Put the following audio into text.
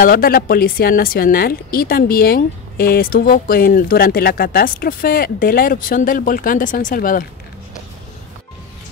De la Policía Nacional y también estuvo durante la catástrofe de la erupción del volcán de San Salvador.